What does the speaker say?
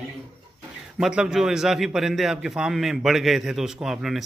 मतलब जो इजाफी परिंदे आपके फार्म में बढ़ गए थे तो उसको आप लोगों ने।